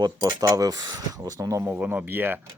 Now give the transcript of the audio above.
От поставив, в основному воно б'є.